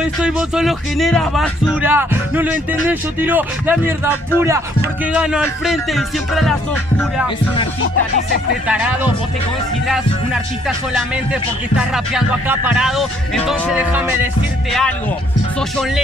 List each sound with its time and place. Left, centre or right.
0.2 s speech: centre
7.8 s speech: left
8.6 s speech: centre
11.7 s speech: centre